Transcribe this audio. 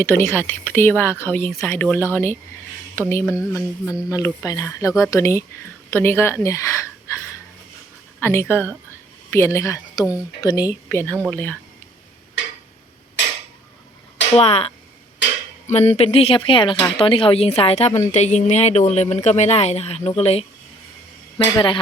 ตัวนี้ค่ะที่ว่าเขายิงทรายโดนแล้วคราวนี้ ตรงนี้มันหลุดไปนะแล้วก็ตัวนี้ก็เนี่ย อันนี้ก็เปลี่ยนเลยค่ะ ตรงตัวนี้เปลี่ยนทั้งหมดเลยค่ะ เพราะว่า มันเป็นที่แคบๆนะคะ ตอนที่เขายิงทรายถ้ามันจะยิงไม่ให้โดนเลยมันก็ไม่ได้นะคะหนูก็เลย ไม่เป็นไรค่ะ